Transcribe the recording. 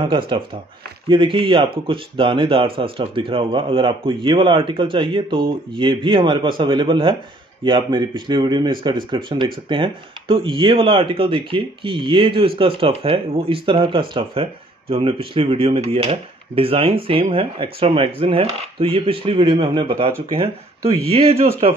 का स्टफ था। ये देखिए, ये आपको कुछ दानेदार सा स्टफ दिख रहा होगा। अगर आपको ये वाला आर्टिकल चाहिए तो ये भी हमारे पास अवेलेबल है। ये आप मेरी पिछली वीडियो में इसका डिस्क्रिप्शन देख सकते हैं। तो ये वाला आर्टिकल देखिए कि ये जो इसका स्टफ है वो इस तरह का स्टफ है जो हमने पिछली वीडियो में दिया है। डिज़ाइन सेम है, एक्स्ट्रा मैगजीन है, तो ये पिछली वीडियो में हमने बता चुके हैं। तो ये जो स्टफ